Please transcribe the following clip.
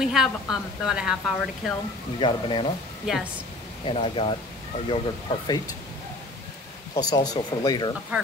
We have about a half hour to kill. You got a banana? Yes. And I got a yogurt parfait. Plus also for later.